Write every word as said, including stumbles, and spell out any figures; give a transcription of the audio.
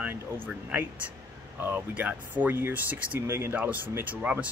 Overnight. Uh, we got four years, sixty million dollars for Mitchell Robinson.